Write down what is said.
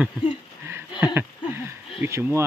Wb tsis muaj.